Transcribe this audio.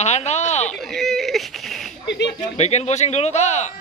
Tahan, Tok. Bikin pusing dulu, Tok.